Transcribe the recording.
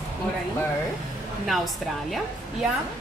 Mora em Perth. Na Austrália. E a